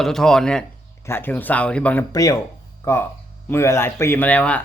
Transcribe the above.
โสธรเนี่ยฉะเชิงเทราที่บางน้ำเปรี้ยว ก็เมื่อหลายปีมาแล้วฮะ